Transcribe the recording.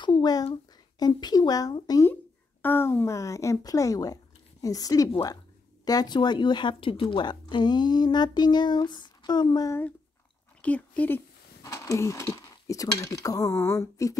Poo well and pee well, eh? Oh my, and play well and sleep well. That's what you have to do well. Eh? Nothing else. Oh my. Here, eat it. Eat it. It's gonna be gone.